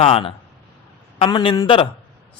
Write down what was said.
Amaninder.